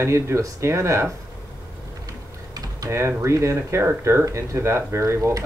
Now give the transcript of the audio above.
I need to do a scanf and read in a character into that variable